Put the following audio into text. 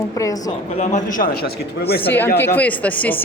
Preso. No, quella matriciana c'ha scritto pure questa. Sì, anche questa, sì.